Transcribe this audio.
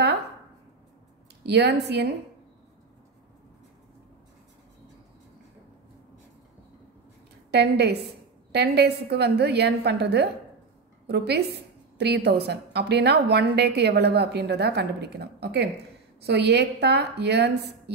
Earns in 10 days. 10 டேஸுக்கு வந்து earn பண்ணுறது ருபீஸ் 3000. அப்படின்னா ஒன் டேக்கு எவ்வளவு அப்படின்றத கண்டுபிடிக்கணும். Okay, so Ekta earns.